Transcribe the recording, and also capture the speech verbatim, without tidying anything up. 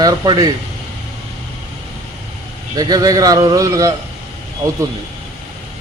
ఏర్పడి దగ్గర దగ్గర అరవై రోజులుగా అవుతుంది.